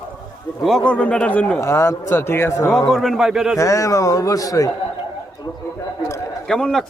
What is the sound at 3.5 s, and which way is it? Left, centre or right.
A man's voice, left.